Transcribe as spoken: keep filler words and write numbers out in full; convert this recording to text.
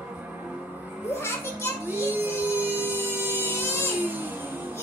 You have to get easy.